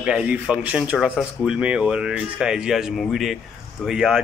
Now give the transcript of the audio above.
है जी फंक्शन छोटा सा स्कूल में और इसका है जी आज मूवी डे। तो भैया।